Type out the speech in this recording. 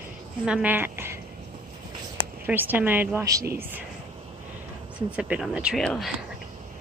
And my mat. First time I had washed these since I've been on the trail.